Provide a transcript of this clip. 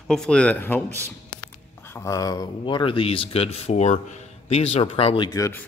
Hopefully that helps. What are these good for? These are probably good